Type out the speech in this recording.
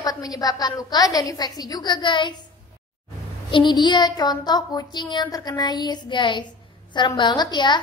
Dapat menyebabkan luka dan infeksi juga guys. Ini dia contoh kucing yang terkena yeast guys. Serem banget ya.